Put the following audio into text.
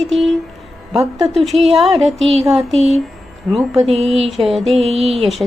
भक्त तुझी आरती गाती, रूप देई जय देई यश.